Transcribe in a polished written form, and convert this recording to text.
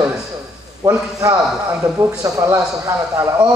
Wal Kitab and the books of Allah subhanahu wa ta'ala.